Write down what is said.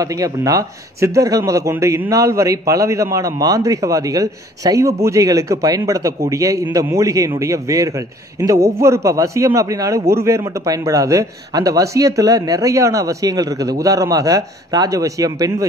பார்த்தீங்க அப்படின்னா சித்தர்கள் முதற்கொண்டு இந்நாள் வரை பலவிதமான மாந்திரிகவாதிகள் சைவ பூஜைகளுக்கு பயன்படுத்தக்கூடிய இந்த மூலிகையினுடைய வேர்கள். இந்த ஒவ்வொரு இப்போ வசியம் அப்படின்னாலே ஒரு வேர் மட்டும் பயன்படாது. அந்த வசியத்தில் நிறையான வசியங்கள் இருக்குது. உதாரணமாக ராஜவசியம், பெண்